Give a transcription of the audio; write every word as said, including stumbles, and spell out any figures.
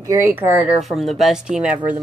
Gary Carter from the best team ever, the